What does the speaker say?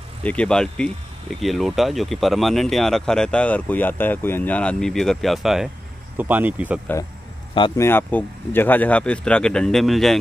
एक ये बाल्टी, एक ये लोटा जो कि परमानेंट यहाँ रखा रहता है। अगर कोई आता है, कोई अनजान आदमी भी अगर प्यासा है तो पानी पी सकता है। साथ में आपको जगह जगह पे इस तरह के डंडे मिल जाएंगे।